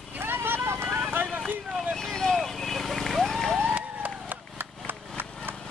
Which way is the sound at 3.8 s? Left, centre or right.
Right.